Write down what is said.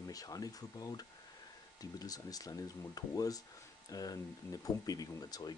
Mechanik verbaut, die mittels eines kleinen Motors eine Pumpbewegung erzeugt.